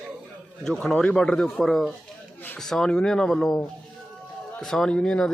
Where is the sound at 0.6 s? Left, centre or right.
Centre.